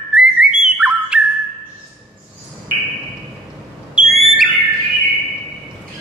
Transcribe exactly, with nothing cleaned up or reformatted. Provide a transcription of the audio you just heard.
(no speech)